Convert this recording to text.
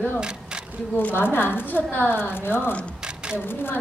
그리고 마음에 안 드셨다면 그냥 우리만.